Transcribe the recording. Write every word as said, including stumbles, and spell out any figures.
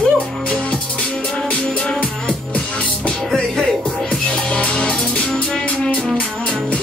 Hey, hey.